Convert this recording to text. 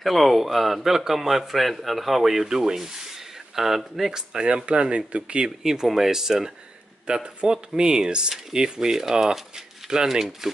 Hello and welcome, my friend, and how are you doing? And next I am planning to give information that what means if we are planning to